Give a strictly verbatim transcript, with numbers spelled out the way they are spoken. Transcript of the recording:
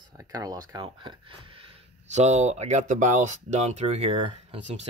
I kind of lost count. So I got the ballast done through here and some.